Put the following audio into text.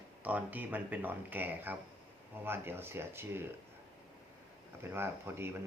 ตอนที่มันเป็นหนอนแก่ครับ เพราะว่าเดี๋ยวเสียชื่อ เอาเป็นว่าพอดีมัน